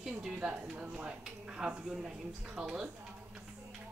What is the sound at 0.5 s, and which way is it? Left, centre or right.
Speech, right.